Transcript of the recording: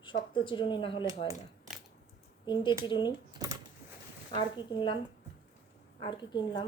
শক্ত চিরুনি না হলে হয় না। তিনটে চিরুনি। আর কি কিনলাম, আর কি কিনলাম?